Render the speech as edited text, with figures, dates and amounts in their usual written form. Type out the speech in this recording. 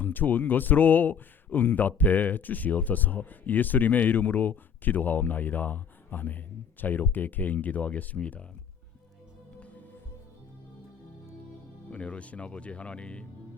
좋은 것으로 응답해 주시옵소서. 예수님의 이름으로 기도하옵나이다. 아멘. 자유롭게 개인 기도하겠습니다. 은혜로우신 아버지 하나님,